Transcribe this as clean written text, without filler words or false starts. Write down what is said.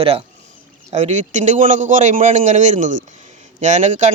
അവർ വിത്തിന്റെ ഗുണമൊക്കെ കുറയുമ്പോഴാണ് ഇങ്ങനെ വരുന്നത്. ഞാനൊക്കെ.